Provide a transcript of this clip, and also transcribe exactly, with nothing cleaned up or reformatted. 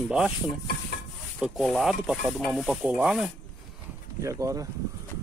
Embaixo, né? Foi colado, passado uma mão para colar, né? E agora.